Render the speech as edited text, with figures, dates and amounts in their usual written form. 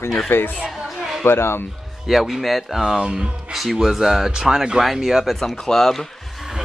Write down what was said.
In your face. But yeah, we met. She was trying to grind me up at some club.